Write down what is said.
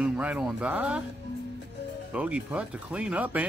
Right on by. Bogey putt to clean up, and